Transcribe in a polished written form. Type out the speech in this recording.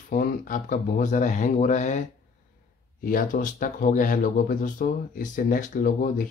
Phone आपका बहुत ज़्यादा हैंग हो रहा है या तो स्टक हो गया है लोगो पे दोस्तों, इससे नेक्स्ट लोगो।